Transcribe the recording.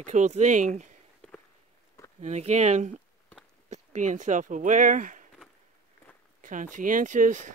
Cool thing. And again, being self-aware, conscientious.